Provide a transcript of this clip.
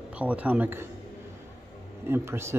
Polytomic Empress.